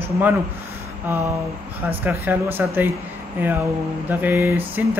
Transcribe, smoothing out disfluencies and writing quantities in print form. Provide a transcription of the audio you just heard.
ماشومانو خاص کر خیال وساتئ او دغه سیند.